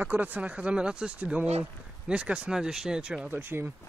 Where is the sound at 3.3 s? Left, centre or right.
Right.